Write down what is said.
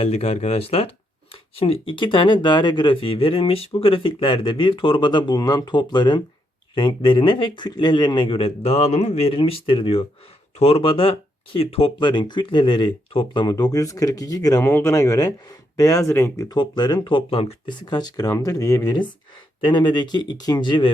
Geldik arkadaşlar. Şimdi iki tane daire grafiği verilmiş. Bu grafiklerde bir torbada bulunan topların renklerine ve kütlelerine göre dağılımı verilmiştir diyor. Torbadaki topların kütleleri toplamı 942 gram olduğuna göre beyaz renkli topların toplam kütlesi kaç gramdır diyebiliriz. Denemedeki ikinci ve